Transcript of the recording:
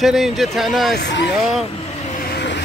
چرا اینجا تنها هستی ها؟